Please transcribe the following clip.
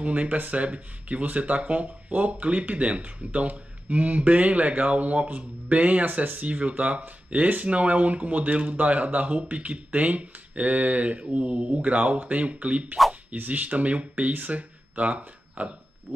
Nem percebe que você tá com o clipe dentro. Então, bem legal, um óculos bem acessível, tá? Esse não é o único modelo da Rupi que tem o grau, tem o clipe. Existe também o Pacer, tá?